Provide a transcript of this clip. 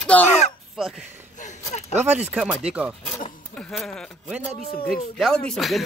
No! Fuck. What if I just cut my dick off? Wouldn't that be some good? That would be some good.